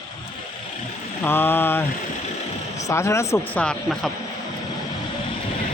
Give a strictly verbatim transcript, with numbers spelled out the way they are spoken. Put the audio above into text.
อ่า สาธารณสุขศาสตร์นะครับ